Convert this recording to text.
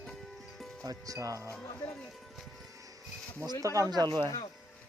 अच्छा, मस्त काम चालू आहे.